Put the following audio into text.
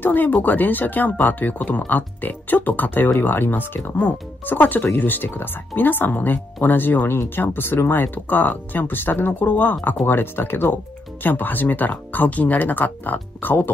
とね、僕は電車キャンパーということもあって、ちょっと偏りはありますけども、そこはちょっと許してください。皆さんもね、同じようにキャンプする前とか、キャンプしたての頃は憧れてたけど、キャンプ始めたら買う気になれなかった、買おうと。